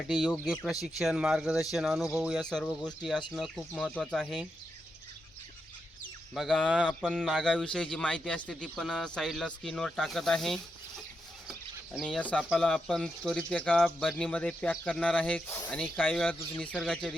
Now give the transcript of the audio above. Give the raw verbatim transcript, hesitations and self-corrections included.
योग्य प्रशिक्षण, मार्गदर्शन, अनुभव या सर्व गोष्टी असणं खूप महत्त्वाचं आहे. बघा, आपण नागाविषयी जी माहिती असते ती पण साईडला स्क्रीनवर टाकत आहे आणि या सापाला आपण त्वरित एका बरणीमध्ये पॅक करणार आहे आणि काही वेळातच निसर्गाच्या.